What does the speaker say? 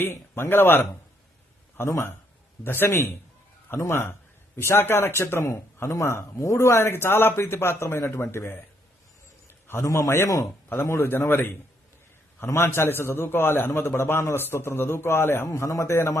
మంగళవారము హనుమ, దశమి హనుమ, విశాఖ నక్షత్రము హనుమ, మూడు ఆయనకి చాలా ప్రీతిపాత్రమైనటువంటివే. హనుమమయము 13 జనవరి. హనుమాన్ చాలీసా చదువుకోవాలి, హనుమత బడబానల స్తోత్రం చదువుకోవాలి. హం హనుమతే నమ.